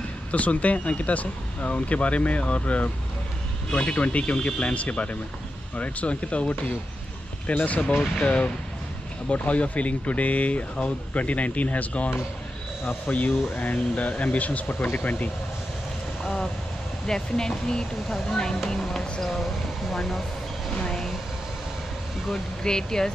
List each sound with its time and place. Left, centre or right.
0.3 s speech: left
7.6 s speech: left
17.0 s speech: centre
19.9 s a sound: centre
22.6 s speech: centre